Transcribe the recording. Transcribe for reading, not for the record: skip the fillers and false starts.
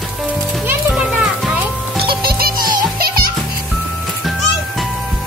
Yan ka. Ay.